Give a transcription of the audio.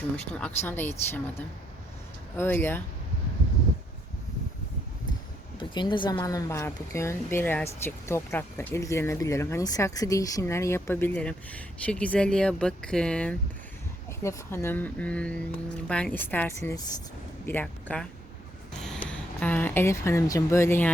Düşünmüştüm. Akşam da yetişemedim. Öyle. Bugün de zamanım var. Bugün birazcık toprakla ilgilenebilirim. Hani saksı değişimleri yapabilirim. Şu güzelliğe bakın. Elif Hanım, ben isterseniz bir dakika. Elif Hanımcığım böyle yani.